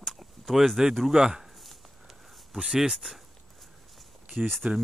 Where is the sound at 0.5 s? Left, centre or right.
Centre.